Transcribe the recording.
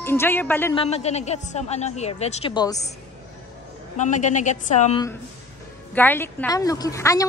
Enjoy your balloon. Mama gonna get some ano here, vegetables. Mama gonna get some garlic na. I'm looking. Anyong.